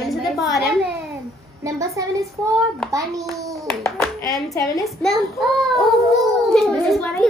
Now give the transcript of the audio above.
Is at the bottom. Number 7 is for Bunny. And 7 is no. Oh, this is what I